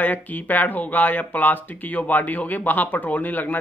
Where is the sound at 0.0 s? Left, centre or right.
Left.